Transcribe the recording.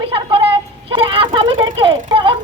বিচার করে সে আসামিদেরকে।